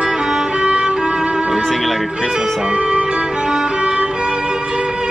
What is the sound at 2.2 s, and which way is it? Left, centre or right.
Speech, centre.